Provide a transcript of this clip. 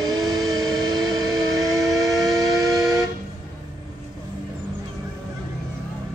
(no speech)